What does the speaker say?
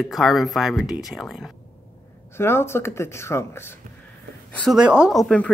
The carbon fiber detailing. So now let's look at the trunks. So they all open pretty